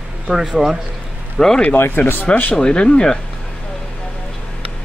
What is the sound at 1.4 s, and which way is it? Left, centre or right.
Speech, centre.